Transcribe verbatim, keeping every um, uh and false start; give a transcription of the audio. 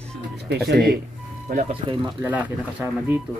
Especially, wala kasi kayo ma- lalaki na kasama dito.